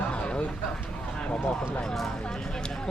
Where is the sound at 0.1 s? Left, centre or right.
Left.